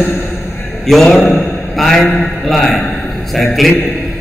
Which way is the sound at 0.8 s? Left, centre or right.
Centre.